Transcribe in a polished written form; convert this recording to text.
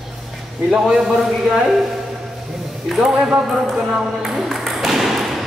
Ila ko ya barug igay? Ikaw e babarug ka na aku nandin.